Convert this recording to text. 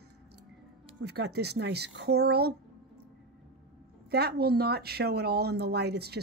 We've got this nice coral. That will not show at all in the light. It's just